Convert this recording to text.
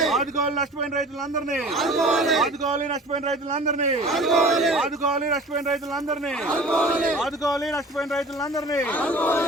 ఆదుకోవాలి నష్టపోయిన రైతులందరినీ, ఆదుకోవాలి నష్టపోయిన రైతులందరినీ, ఆదుకోవాలి నష్టపోయిన రైతులందరినీ, ఆదుకోవాలి నష్టపోయిన రైతులందరినీ.